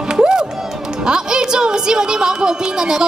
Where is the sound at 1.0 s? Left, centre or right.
Centre.